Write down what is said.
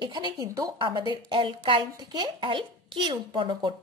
এখানে কিন্তু আমাদের অ্যালকাইন থেকে অ্যালকিন উৎপন্ন করতে।